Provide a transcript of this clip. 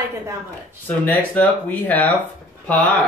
Like it that much. So next up we have pie.